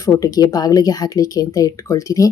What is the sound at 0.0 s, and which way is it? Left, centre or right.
Speech, left.